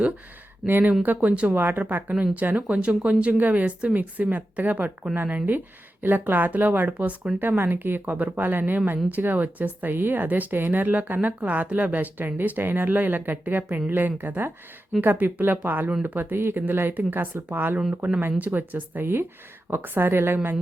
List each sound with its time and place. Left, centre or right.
0.6 s speech: centre
1.0 s speech: right
1.5 s speech: right
16.3 s speech: right